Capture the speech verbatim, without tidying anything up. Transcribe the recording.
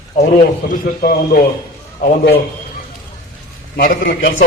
ಅವರು ಶ್ರಮಿಸಿರ್ತ ಒಂದು ಆ ಒಂದು ಮಾಡಿದ್ರ ಕೆಲಸ.